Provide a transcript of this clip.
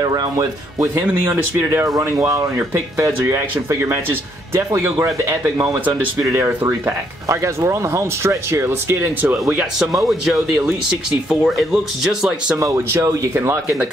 Around with him in the Undisputed Era running wild on your pic feds or your action figure matches. Definitely go grab the Epic Moments Undisputed Era 3-pack. Alright guys, we're on the home stretch here. Let's get into it. We got Samoa Joe, the Elite 64. It looks just like Samoa Joe. You can lock in the